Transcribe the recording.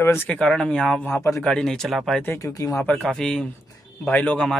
के कारण हम यहाँ वहाँ पर गाड़ी नहीं चला पाए थे, क्योंकि वहाँ पर काफ़ी भाई लोग हमारे।